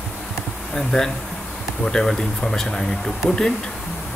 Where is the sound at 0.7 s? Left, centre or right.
Centre.